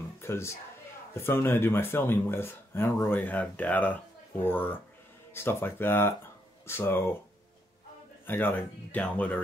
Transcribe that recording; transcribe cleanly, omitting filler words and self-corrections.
Because the phone that I do my filming with, I don't really have data or stuff like that. So I gotta download everything.